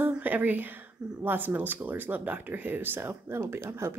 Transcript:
Lots of middle schoolers love Doctor Who, so I'm hoping.